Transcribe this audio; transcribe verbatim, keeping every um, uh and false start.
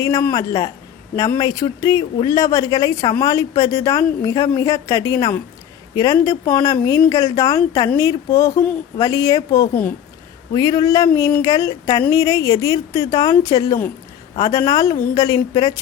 கடினம் அல்ல. நம்மை சுற்றி உள்ளவர்களை சமாளிப்பதுதான் மிக மிக கடினம். இறந்து போன மீன்கள்தான் தண்ணீர் போகும் வழியே போகும். உயிருள்ள மீன்கள் தண்ணீரை எதிர்த்து தான் செல்லும். அதனால் உங்களின் பிரச்சனை.